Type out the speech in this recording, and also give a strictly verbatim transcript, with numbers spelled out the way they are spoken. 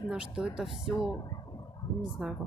Что это все, не знаю, как.